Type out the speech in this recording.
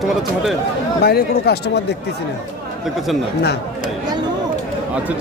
তোমার হচ্ছে হাটে? বাইরে কোনো কাস্টমার দেখতেছি না। দেখতেছেন না? না। তাই। আচ্ছা।